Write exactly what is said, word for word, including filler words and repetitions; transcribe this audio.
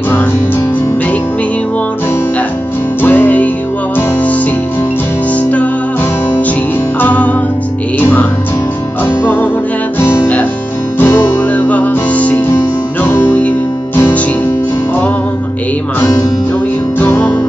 Minor, make me wonder F, where you are. C star, G R, A minor, up on heaven's F, Boulevard C, no U G, R, A minor, no you gone.